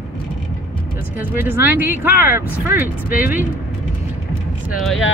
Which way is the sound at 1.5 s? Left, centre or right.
Centre.